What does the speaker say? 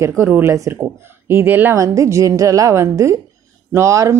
இருக்கும், ரூலர்ஸ் இருக்கும். இதெல்லாம் வந்து ஜென்ரலாக வந்து நார்மல்.